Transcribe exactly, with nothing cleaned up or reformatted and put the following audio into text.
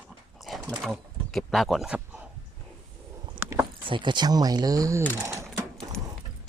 เราต้องเก็บปลาก่อนครับ ใส่กระชังใหม่เลย